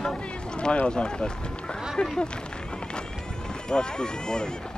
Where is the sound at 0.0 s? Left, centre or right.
Left.